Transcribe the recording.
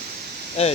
Evet.